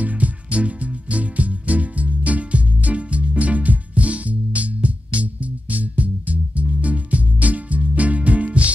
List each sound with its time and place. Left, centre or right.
0.0 s music: right